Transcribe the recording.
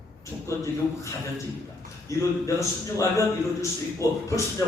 조건적이고 가변적이다. 내가 순종하면 이루어질 수 있고 불순종.